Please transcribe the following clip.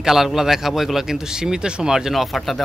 কালারগুলো দেখাবো, এগুলো কিন্তু সীমিত সময়ের জন্য অফারটা দেওয়া।